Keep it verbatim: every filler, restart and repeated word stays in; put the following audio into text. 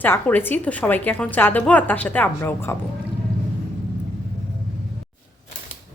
চা করেছি, তো সবাইকে এখন চা দেবো আর তার সাথে আমরাও খাবো।